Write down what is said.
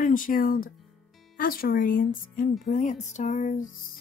And Shield, Astral Radiance, and Brilliant Stars.